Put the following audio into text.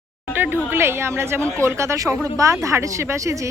ঢুকলেই আমরা যেমন কলকাতা শহর বা ধারে আশেপাশে যে